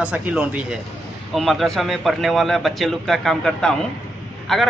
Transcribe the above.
मदरसा की लॉन्ड्री है और मदरसा में पढ़ने वाला बच्चे लोग का काम करता हूँ। अगर।